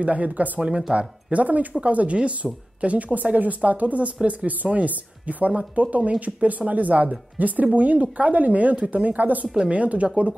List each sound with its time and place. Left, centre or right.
0.0 s speech: right
0.6 s speech: right
0.9 s speech: right